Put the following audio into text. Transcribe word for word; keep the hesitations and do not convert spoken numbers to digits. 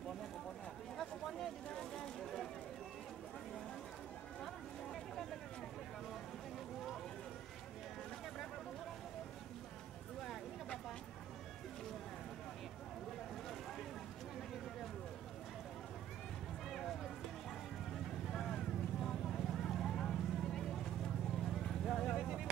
Kuponnya, kuponnya. Enggak, kuponnya juga ada. Ya, anaknya berapa, Bu? Dua. Ini ke berapa? Dua. Ini anaknya juga, Bu. Ya, ya.